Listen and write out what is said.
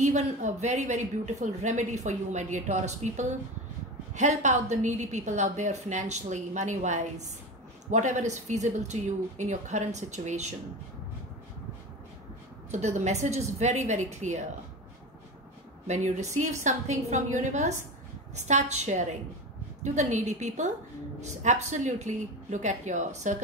Even a very, very beautiful remedy for you, my dear Taurus people. Help out the needy people out there financially, money-wise, whatever is feasible to you in your current situation. So the message is very, very clear. When you receive something from universe, start sharing to the needy people. Absolutely look at your circumstances.